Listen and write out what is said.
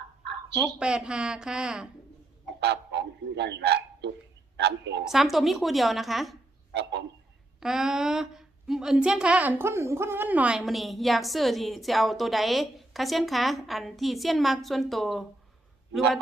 685 ค่ะ ครับผมที่นั่นแหละชุดสามตัว สามตัวมีคู่เดียวนะคะ ครับผม อันเซียนคะ อันคนเงินหน่อยมื้อนี้อยากซื้อสิเอาตัวใดคะเซียนคะ อันที่เซียนมักส่วนตัว หรือว่า